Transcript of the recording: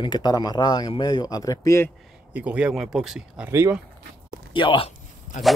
Tienen que estar amarradas en el medio a 3 pies y cogida con epoxi arriba y abajo. Aquí.